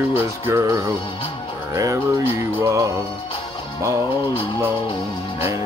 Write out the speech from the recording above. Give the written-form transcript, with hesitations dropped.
U.S. girl, wherever you are, I'm all alone and